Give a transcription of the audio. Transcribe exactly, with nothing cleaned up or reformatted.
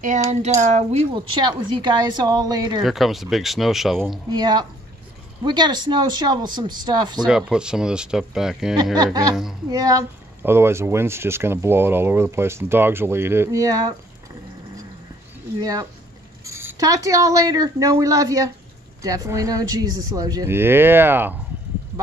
And uh, we will chat with you guys all later. Here comes the big snow shovel. Yeah. We got to snow shovel some stuff. so. We got to put some of this stuff back in here again. Yeah. Otherwise, the wind's just going to blow it all over the place, and dogs will eat it. Yeah. Yeah. Talk to y'all later. No, we love you. Definitely know Jesus loves you. Yeah.